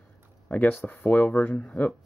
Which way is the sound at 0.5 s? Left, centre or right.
Left.